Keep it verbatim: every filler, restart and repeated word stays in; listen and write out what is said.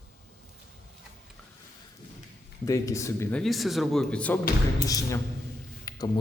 Деякі собі навіси зробив, підсобні приміщення. Кому